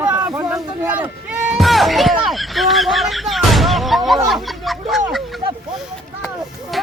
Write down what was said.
Phone તો.